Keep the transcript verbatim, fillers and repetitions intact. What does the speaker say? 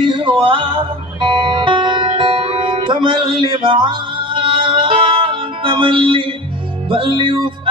هواك تملي معاك تملي بلي وفي.